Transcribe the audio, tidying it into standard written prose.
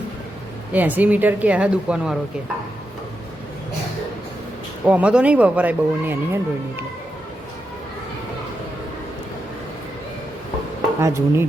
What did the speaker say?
80 metre કે હા દુકાનવાળો કે. ઓમાં તો નહીં વપરાય બહુ, એની હે ને રોહિણી એટલે. આ જૂની.